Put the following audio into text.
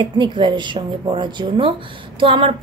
Ethnic ওয়্যারের সঙ্গে পরার জন্য। তো আমার।